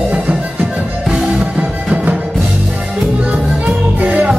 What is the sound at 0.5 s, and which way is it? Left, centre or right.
Music, centre.